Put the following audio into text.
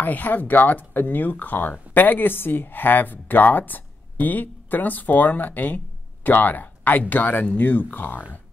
I have got a new car. Pega esse have got e transforma em gotta. I got a new car.